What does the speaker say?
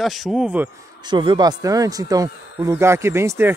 Da chuva, choveu bastante, então o lugar aqui é bem